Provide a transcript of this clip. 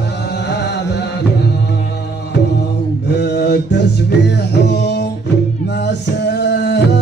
بالتسبيح.